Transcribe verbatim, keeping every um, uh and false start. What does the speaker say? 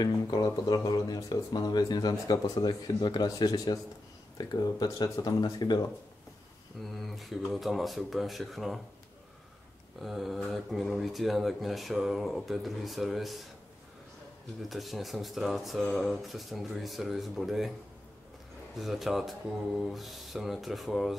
Prvním kole podlehl Nielsi Otzmannovi z Nizozemska po setech dvakrát čtyři šest. Tak Petře, co tam dnes chybělo? Hmm, chybělo tam asi úplně všechno. Jak minulý týden, tak mi nešel opět druhý servis. Zbytečně jsem ztrácel přes ten druhý servis body. Ze začátku jsem netrefoval.